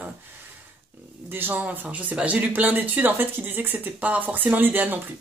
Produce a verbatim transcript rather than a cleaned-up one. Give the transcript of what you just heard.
Des gens, enfin je sais pas, j'ai lu plein d'études en fait qui disaient que c'était pas forcément l'idéal non plus.